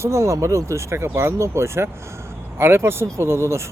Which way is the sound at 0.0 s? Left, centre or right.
Right.